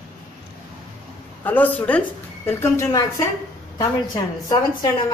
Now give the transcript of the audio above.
Hello students, welcome to Maths and Tamil channel. 7th standard.